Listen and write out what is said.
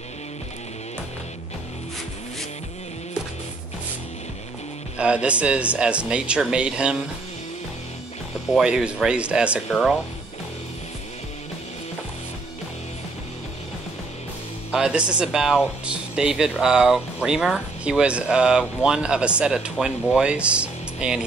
This is As Nature Made Him, the boy who was raised as a girl. This is about David Reamer. He was one of a set of twin boys, and